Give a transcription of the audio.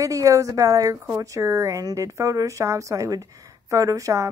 Videos about agriculture and did Photoshop, so I would Photoshop.